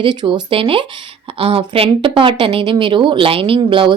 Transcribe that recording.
చూస్తేనే front part అనేది మీరు లైనింగ్ బ్లౌజ్.